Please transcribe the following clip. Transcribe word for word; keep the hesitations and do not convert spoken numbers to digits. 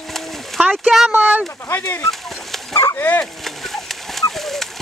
Hai, cheamă-l! Haide, Eric! Haide!